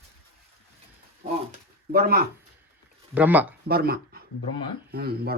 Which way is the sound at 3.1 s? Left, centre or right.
Centre.